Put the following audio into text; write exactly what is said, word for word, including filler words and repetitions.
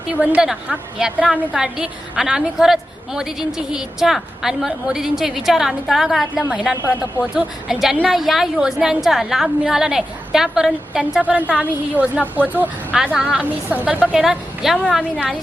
वंदन हा यात्रा आम्ही काढली आणि आम्ही खरंच मोदीजींची ही इच्छा आणि म- मोदीजींचे विचार आम्ही तळागाळातल्या महिलांपर्यंत पोहोचू आणि ज्यांना या योजनांचा लाभ मिळाला नाही त्यापर्यंत त्यांच्यापर्यंत आम्ही ही योजना पोहोचू. आज हा आम्ही संकल्प केला. यामुळे आम्ही नारी.